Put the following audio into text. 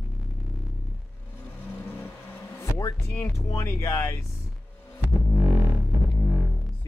1420, guys.